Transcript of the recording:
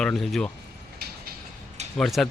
છે. જુઓ, વરસાદ.